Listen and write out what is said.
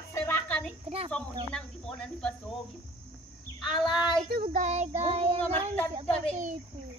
Serakan i, songon i nang di bona ni pasogit. Alai itu gaya-gaya nunga martanda be.